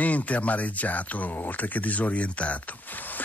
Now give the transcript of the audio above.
Amareggiato, oltre che disorientato.